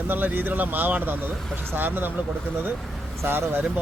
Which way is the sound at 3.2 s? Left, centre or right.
Right.